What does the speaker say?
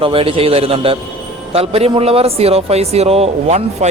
Provide ചെയ്തു തരുന്നുണ്ട്. താല്പര്യമുള്ളവർ 05015.